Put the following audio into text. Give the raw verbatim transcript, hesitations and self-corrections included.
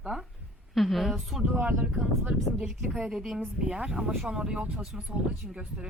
Hı hı. Ee, Sur duvarları, kalıntıları bizim Delikli Kaya dediğimiz bir yer. Ama şu an orada yol çalışması olduğu için gösteriyor.